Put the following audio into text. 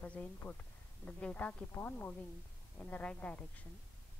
As an input, the data keep on moving in the right direction.